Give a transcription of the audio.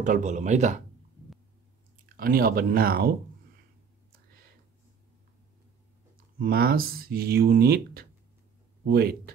Total volume है त। अनि अब now mass unit weight.